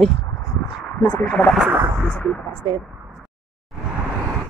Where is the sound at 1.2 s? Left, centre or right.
Centre.